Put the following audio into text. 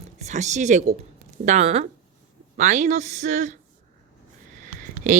4c제곱. 다음 마이너스.